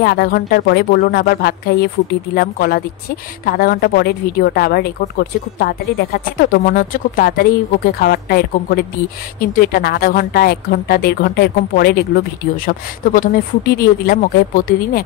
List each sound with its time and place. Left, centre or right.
0.0 s a woman's voice: left